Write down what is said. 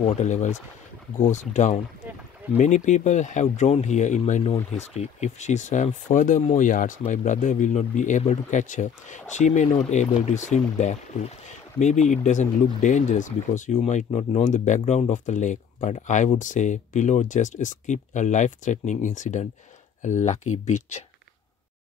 Water levels goes down. Many people have drowned here in my known history. If she swam further more yards, my brother will not be able to catch her. She may not able to swim back too. Maybe it doesn't look dangerous because you might not know the background of the lake, but I would say Pillow just skipped a life-threatening incident. A lucky bitch.